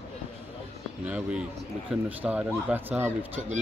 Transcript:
You know, we couldn't have started any better. We've took the